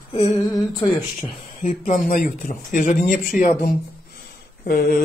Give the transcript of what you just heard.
Co jeszcze? Plan na jutro. Jeżeli nie przyjadą,